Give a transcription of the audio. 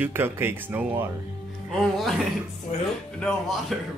Two cupcakes, no water. Oh, what? Well, No water.